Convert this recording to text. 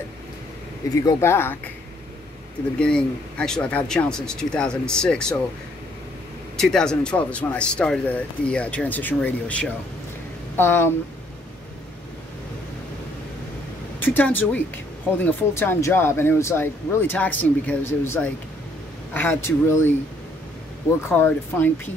If you go back to the beginning, actually I've had a channel since 2006, so 2012 is when I started the Transition Radio Show. 2 times a week, holding a full-time job, and it was like really taxing because it was like I had to really work hard to find peace.